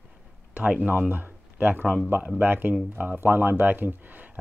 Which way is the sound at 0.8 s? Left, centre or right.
Right.